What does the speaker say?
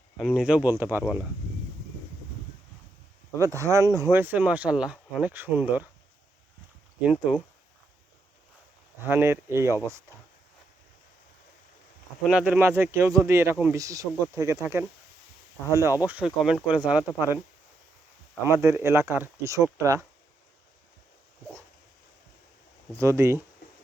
আমি নিজেও বলতে পারবো না। তবে ধান হয়েছে মাশাল্লাহ অনেক সুন্দর, কিন্তু ধানের এই অবস্থা। আপনাদের মাঝে কেউ যদি এরকম বিশেষজ্ঞ থেকে থাকেন তাহলে অবশ্যই কমেন্ট করে জানাতে পারেন। আমাদের এলাকার কৃষকরা যদি।